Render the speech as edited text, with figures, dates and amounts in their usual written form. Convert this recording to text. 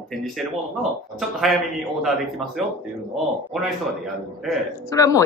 展示しているものの、ちょっと早めにオーダーできますよっていうのをオンラインストアでやるので。それはもう。